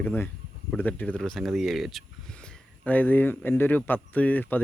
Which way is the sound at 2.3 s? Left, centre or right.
Centre.